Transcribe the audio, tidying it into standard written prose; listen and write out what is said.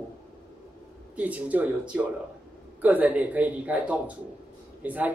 地球就有救了，个人也可以离开痛楚，你才。